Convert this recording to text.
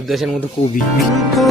দাসের মতো কবি।